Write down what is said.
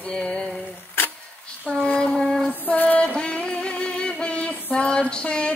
Što mu se divi sav.